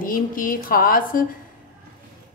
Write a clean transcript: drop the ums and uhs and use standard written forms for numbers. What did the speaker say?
हलीम की ख़ास।